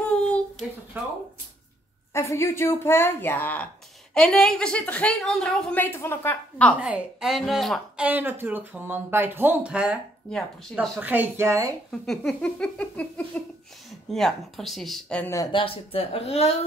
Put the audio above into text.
Is dat zo? En van YouTube, hè? Ja. En nee, we zitten geen 1,5 meter van elkaar af. Nee, en natuurlijk van Man bijt Hond, hè? Ja, precies. Dat vergeet jij. Ja, precies. En daar zit de